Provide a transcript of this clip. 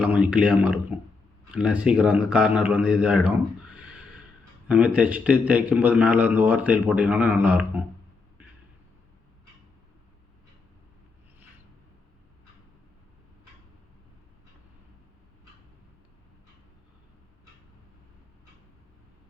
கொஞ்சம் கிளியாமல் இருக்கும். இல்லை சீக்கிரம் அந்த கார்னரில் வந்து இதாகிடும். அதுமாதிரி தைச்சிட்டு தைக்கும்போது மேலே அந்த ஓரத்தையல் போட்டிங்கனாலும் நல்லாயிருக்கும்.